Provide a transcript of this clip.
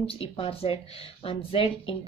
E power z, and z into